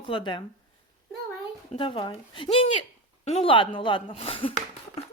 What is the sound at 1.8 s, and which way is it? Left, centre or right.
Speech, centre.